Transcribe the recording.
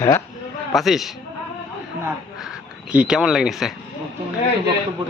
হ্যাঁ, পাসিস? না। কি কেমন লাগছে? বক্তব্য।